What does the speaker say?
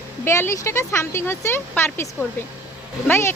42 টাকা সামথিং হচ্ছে per piece পড়বে ভাই।